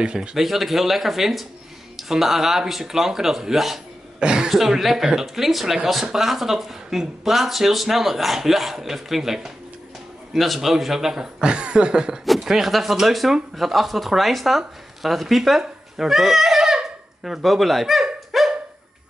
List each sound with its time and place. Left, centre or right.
0.0 s speech: centre
0.4 s speech: centre
4.2 s speech: centre
4.5 s speech: centre
15.0 s a sound: centre
17.4 s speech: centre
18.3 s dog: centre